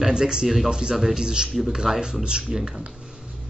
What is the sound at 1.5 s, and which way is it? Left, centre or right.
Speech, centre.